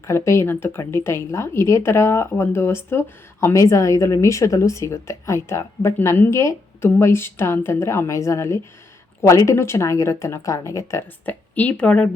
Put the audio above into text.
ಕಳಪೆ ಏನಂತೂ ಖಂಡಿತ ಇಲ್ಲ. ಇದೇ ಥರ ಒಂದು ವಸ್ತು ಅಮೆಝಾನ್ ಇದರಲ್ಲಿ ಮೀಶೋದಲ್ಲೂ ಸಿಗುತ್ತೆ, ಆಯಿತಾ? ಬಟ್ ನನಗೆ ತುಂಬ ಇಷ್ಟ ಅಂತಂದರೆ ಅಮೆಜಾನ್ನಲ್ಲಿ ಕ್ವಾಲಿಟಿನೂ ಚೆನ್ನಾಗಿರುತ್ತೆ ಅನ್ನೋ ಕಾರಣಕ್ಕೆ ತರಿಸ್ದೆ ಈ ಪ್ರಾಡಕ್ಟ್.